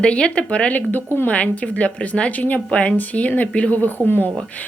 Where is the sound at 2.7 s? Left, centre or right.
Left.